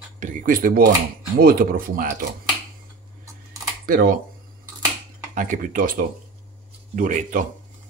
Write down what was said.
Perché questo è buono, molto profumato, però anche piuttosto duretto.